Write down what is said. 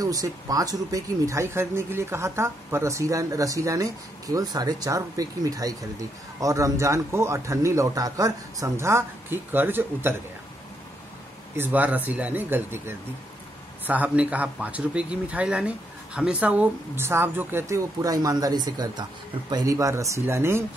उसे 5 रुपए की मिठाई खरीदने के लिए कहा था, पर रसीला ने केवल 4.5 रुपए की मिठाई खरीदी और रमजान को अठन्नी लौटाकर समझा कि कर्ज उतर गया। इस बार रसीला ने गलती कर दी। साहब ने कहा 5 रुपए की मिठाई लाने। हमेशा वो साहब जो कहते वो पूरा ईमानदारी से करता, पर पहली बार रसीला ने